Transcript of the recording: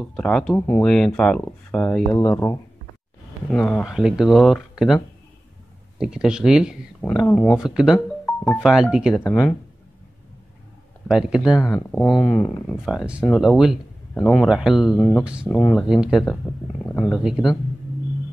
اختراعاته ونفعله. فيلا نروح للجدار كده، تيجي تشغيل ونعمل موافق كده ونفعل دي كده، تمام. بعد كده هنقوم استنوا الأول، هنقوم رايحين للنوكس، نقوم لغين كده، هنلغيه كده.